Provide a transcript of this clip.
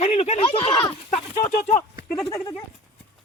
কেন কেন? চ চ চ চ, দেখি দেখি দেখি।